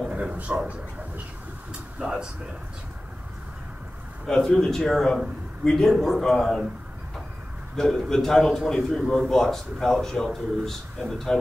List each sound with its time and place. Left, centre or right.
0.1 s a sound: centre
2.0 s speech: centre
4.3 s a man's voice: centre
7.7 s a man's voice: centre